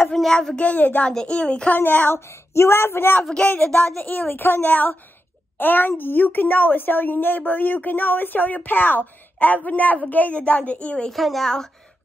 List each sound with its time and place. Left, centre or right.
0.1 s speech: centre
0.6 s a woman's voice: left
1.2 s a woman's voice: left
1.7 s a woman's voice: left
2.1 s speech: left
3.2 s speech: centre
3.4 s a woman's voice: left
11.1 s a woman's voice: centre